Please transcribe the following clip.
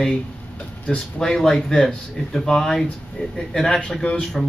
A display like this. It divides, it actually goes from